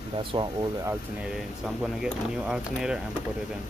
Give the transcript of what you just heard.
That's what hold the alternator in. So I'm going to get the new alternator and put it in.